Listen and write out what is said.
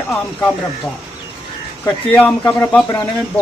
आम का मुरब्बा। कच्चे आम का मुरब्बा बनाने में।